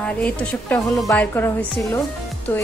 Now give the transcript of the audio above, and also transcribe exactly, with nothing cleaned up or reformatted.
আর এই তোষকটা হলো বাইর করা হয়েছিল। তো।